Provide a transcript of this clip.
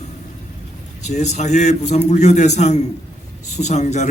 제4회 부산불교대상 수상자를.